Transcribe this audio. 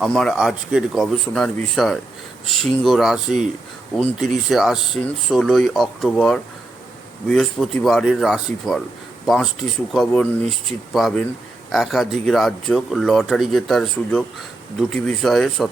আমার আজকের গবেষণার বিষয় সিংহ রাশি 29শে আশ্বিন 16ই অক্টোবর বৃহস্পতিবারের রাশিফল। 5টি সুখবর নিশ্চিত পাবেন, একাধিক রাজ্য, লটারি জেতার সুযোগ, দুটি বিষয়ে।